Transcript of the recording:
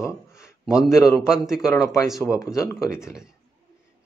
ମନ୍ଦିର ରୂପାନ୍ତରୀକରଣ ପାଇଁ ଶୁଭ ପୂଜନ କରିଥିଲେ।